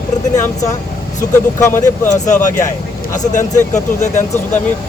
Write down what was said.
पद्धतीने आमचा सुखदुःखामध्ये सहभागी आहे, असं त्यांचं एक कर्तृत्व आहे. त्यांचं सुद्धा मी.